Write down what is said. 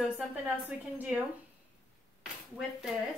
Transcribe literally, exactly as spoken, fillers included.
So something else we can do with this.